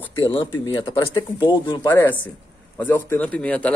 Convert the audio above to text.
Hortelã-pimenta. Parece até com boldo, não parece? Mas é hortelã-pimenta.